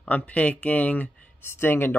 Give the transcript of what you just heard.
I'm picking Sting and